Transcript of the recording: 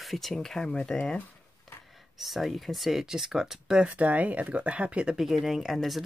Fitting camera there. So you can see it just got birthday, I've got the happy at the beginning, and there's a